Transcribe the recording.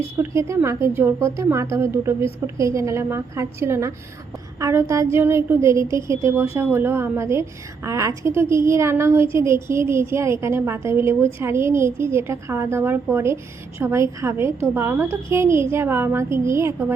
Biscuit খেতে মাকে জোর করতে মা তবে দুটো বিস্কুট খেয়েছে, নাহলে মা খাচ্ছিল না। আরও তার জন্য একটু দেরিতে খেতে বসা হলো আমাদের। আর আজকে তো কী কী রান্না হয়েছে দেখিয়ে দিয়েছি। আর এখানে বাতাবি লেবু ছাড়িয়ে নিয়েছি, যেটা খাওয়া দাওয়ার পরে সবাই খাবে। তো বাবা মা তো খেয়ে নিয়েছে, আর বাবা মাকে গিয়ে একেবারে।